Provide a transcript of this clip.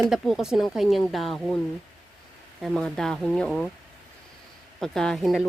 Ganda po kasi ng kanyang dahon. Ayan, mga dahon niya, oh. Pagka hinalo.